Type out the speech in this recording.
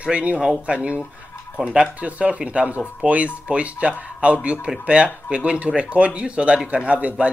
Train you, how can you conduct yourself in terms of poise, posture, how do you prepare? We're going to record you so that you can have a